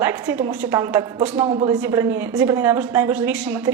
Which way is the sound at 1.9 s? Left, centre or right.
Centre.